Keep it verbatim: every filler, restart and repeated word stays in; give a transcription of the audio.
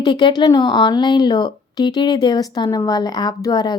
టికెట్లను ఆన్లైన్లో టీటీడీ దేవస్థానం వాళ్ళ యాప్ ద్వారా.